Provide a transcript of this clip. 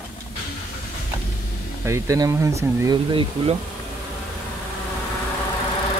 Ahí tenemos encendido el vehículo.